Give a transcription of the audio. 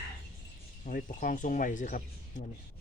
เอาไว้ประคองทรงไว้สิครับงวดนี้